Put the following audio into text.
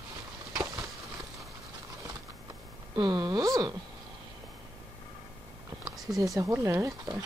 Ska se så jag håller den rätt bara.